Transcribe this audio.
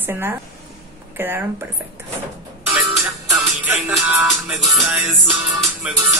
Nada, quedaron perfectas. Me trata mi nena, me gusta eso, me gusta.